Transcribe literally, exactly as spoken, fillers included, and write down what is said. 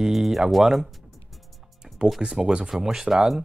E agora, pouquíssima coisa foi mostrada.